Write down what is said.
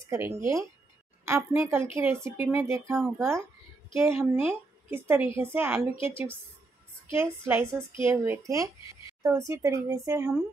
करेंगे। आपने कल की रेसिपी में देखा होगा कि हमने किस तरीके से आलू के चिप्स के स्लाइसेस किए हुए थे, तो उसी तरीके से हम।